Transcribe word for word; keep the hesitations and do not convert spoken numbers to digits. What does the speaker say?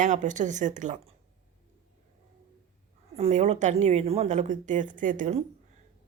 தேங்காய் பேஸ்ட்டு சேர்த்துக்கலாம். நம்ம எவ்வளோ தண்ணி வேணுமோ அந்த அளவுக்கு தே சேர்த்துக்கணும்.